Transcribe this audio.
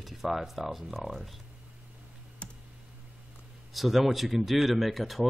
$55,000. So then what you can do to make a total